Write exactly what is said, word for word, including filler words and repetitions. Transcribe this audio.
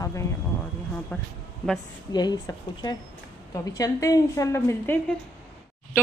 आ गए हैं और यहाँ पर बस यही सब कुछ है। तो अभी चलते हैं, इंशाल्लाह मिलते हैं फिर। तो।